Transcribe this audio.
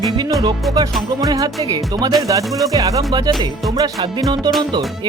বিভিন্ন রোগ পোকার সংক্রমণের হাত থেকে তোমাদের গাছগুলোকে আগাম বাঁচাতে তোমরা 7 দিন অন্তর অন্তর।